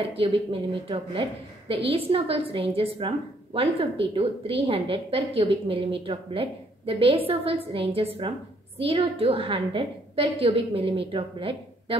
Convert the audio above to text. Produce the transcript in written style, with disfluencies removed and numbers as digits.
Per cubic millimeter of blood. The eosinophils ranges from 150 to 300 per cubic millimeter of blood. The basophils ranges from 0 to 100 per cubic millimeter of blood. The